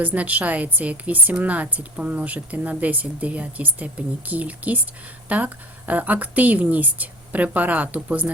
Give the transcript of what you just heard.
Визначається як 18 помножити на 10 в 9 степені кількість, так, активність препарату.